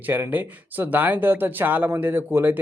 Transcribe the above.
ఇచ్చారండి. సో దాని తర్వాత చాలా మంది అయితే కూల్ అయితే.